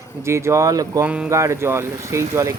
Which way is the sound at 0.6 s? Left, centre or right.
Right.